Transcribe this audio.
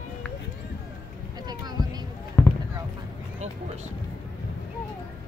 I take one with me with the girls. Of course.